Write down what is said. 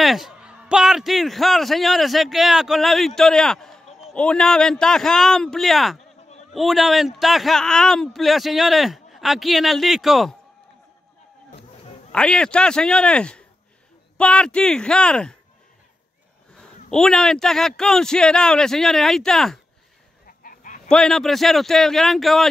Party Hard, señores, se queda con la victoria. Una ventaja amplia. Una ventaja amplia, señores, aquí en el disco. Ahí está, señores. Party Hard. Una ventaja considerable, señores. Ahí está. Pueden apreciar ustedes el gran caballo.